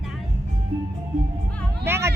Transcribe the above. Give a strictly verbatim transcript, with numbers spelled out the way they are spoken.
แบ่งเอา.